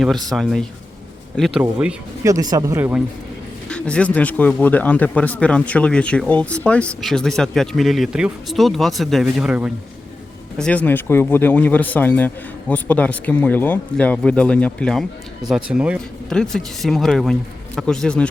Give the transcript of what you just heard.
Універсальний літровий 50 гривень. Зі знижкою буде антиперспірант чоловічий Old Spice 65 мл 129 гривень. Зі знижкою буде універсальне господарське мило для видалення плям за ціною 37 гривень. Також зі знижкою.